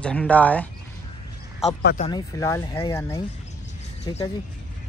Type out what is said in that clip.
झंडा है, अब पता नहीं फ़िलहाल है या नहीं, ठीक है जी।